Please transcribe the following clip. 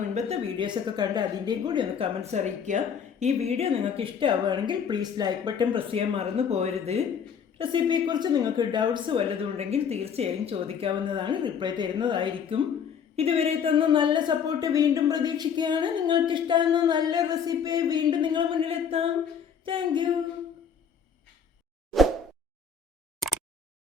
മുൻപത്തെ വീഡിയോസൊക്കെ കണ്ട് അതിന്റെയും കൂടി ഒന്ന് കമൻറ്റ്സ് അറിയിക്കുക. ഈ വീഡിയോ നിങ്ങൾക്ക് ഇഷ്ടമാവുകയാണെങ്കിൽ please like button press ചെയ്യാൻ മറന്നു പോകരുത്. റെസിപ്പിയെക്കുറിച്ച് നിങ്ങൾക്ക് ഡൗട്ട്സ് വല്ലതും ഉണ്ടെങ്കിൽ തീർച്ചയായും ചോദിക്കാവുന്നതാണ്, റിപ്ലൈ തരുന്നതായിരിക്കും. ഇതുവരെ തന്ന നല്ല സപ്പോർട്ട് വീണ്ടും പ്രതീക്ഷിക്കുകയാണ്. നിങ്ങൾക്കിഷ്ടമാകുന്ന നല്ല റെസിപ്പി വീണ്ടും നിങ്ങൾ മുന്നിലെത്താം. Thank.